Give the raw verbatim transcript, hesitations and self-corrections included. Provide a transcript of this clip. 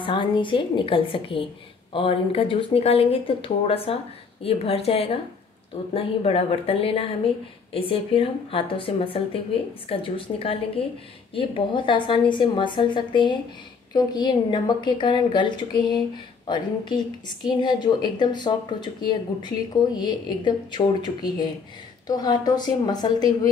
आसानी से निकल सके। और इनका जूस निकालेंगे तो थोड़ा सा ये भर जाएगा, तो उतना ही बड़ा बर्तन लेना हमें। इसे फिर हम हाथों से मसलते हुए इसका जूस निकालेंगे। ये बहुत आसानी से मसल सकते हैं क्योंकि ये नमक के कारण गल चुके हैं और इनकी स्किन है जो एकदम सॉफ्ट हो चुकी है, गुठली को ये एकदम छोड़ चुकी है। तो हाथों से मसलते हुए।